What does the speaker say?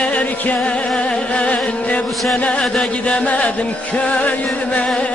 Erken bu sene de gidemedim köyüme.